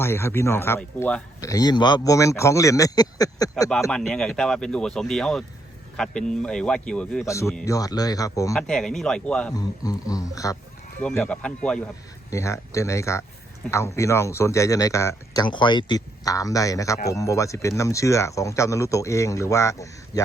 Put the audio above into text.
ไปครับพี่น้องครับ 100กว่า ได้ยินว่าโบแมนของเหรียญเนี่ย กับบามันเนี่ยก็แต่ว่าเป็นลูกผสมที่เขาคัดเป็นไอ้วากิวก็คือตอนนี้ สุดยอดเลยครับผม พันธุ์แท้ก็มี100กว่าครับ อืมครับ รวมแล้วกับพันกว่าอยู่ครับ นี่ฮะเจ้าไหนกะเอาพี่น้องสนใจเจ้าไหนกะจังคอยติดตามได้นะครับ ผมบ่ว่าสิเป็นน้ำเชื่อของเจ้านารุโตะเอง หรือว่า ผม